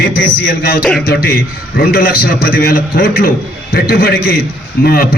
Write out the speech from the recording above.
BPCL కావచ్చు తోటి 2,10,000 కోట్లు పెట్టుబడికి.